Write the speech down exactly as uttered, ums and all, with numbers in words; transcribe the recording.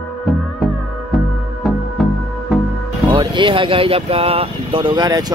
और ये है गाइस आपका दरोगा।